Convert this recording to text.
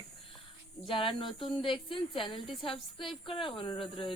যারা নতুন দেখছেন, চ্যানেলটি সাবস্ক্রাইব করার অনুরোধ রইল।